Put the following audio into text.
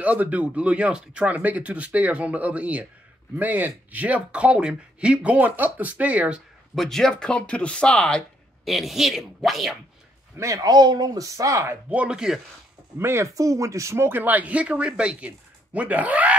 The other dude, the little youngster, trying to make it to the stairs on the other end. Man, Jeff caught him. He going up the stairs, but Jeff come to the side and hit him. Wham! Man, all on the side. Boy, look here. Man, fool went to smoking like hickory bacon. Went to,